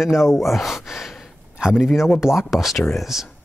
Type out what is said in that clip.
Know, how many of you know what Blockbuster is?